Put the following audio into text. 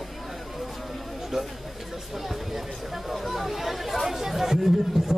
Sevin.